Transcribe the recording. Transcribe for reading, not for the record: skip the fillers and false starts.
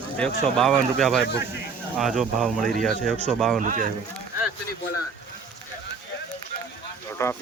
152 રૂપિયા ભાઈ આ જો ભાવ મળી રહ્યા છે, 152 રૂપિયા. ટ્રાફિક.